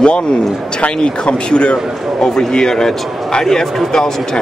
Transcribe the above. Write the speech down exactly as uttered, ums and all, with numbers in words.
One tiny computer over here at I D F twenty ten.